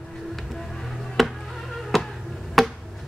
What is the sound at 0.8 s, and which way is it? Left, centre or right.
Music, centre.